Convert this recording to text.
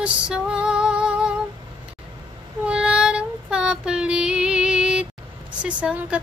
Puso. Wala nang papalit sa isang.